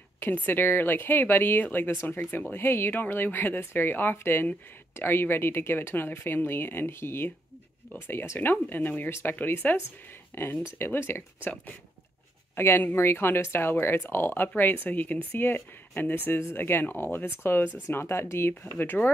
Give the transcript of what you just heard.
Consider like, hey buddy, like this one, for example, hey, you don't really wear this very often. Are you ready to give it to another family? And he will say yes or no. And then we respect what he says and it lives here. So again, Marie Kondo style where it's all upright so he can see it. And this is, again, all of his clothes. It's not that deep of a drawer.